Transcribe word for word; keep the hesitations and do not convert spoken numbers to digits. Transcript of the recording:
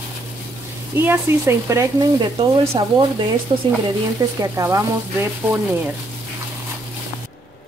Y así se impregnen de todo el sabor de estos ingredientes que acabamos de poner.